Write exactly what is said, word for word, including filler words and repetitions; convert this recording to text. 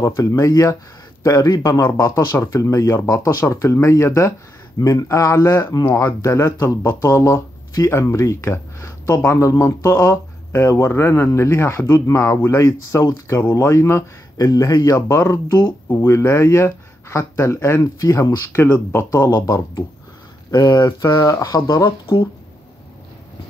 في المية تقريبا، أربعتاشر في المية. أربعتاشر في المية ده من أعلى معدلات البطالة في أمريكا. طبعا المنطقة ورانا إن ليها حدود مع ولاية ساوث كارولاينا اللي هي برضو ولاية حتى الآن فيها مشكلة بطالة برضو. فحضراتكم.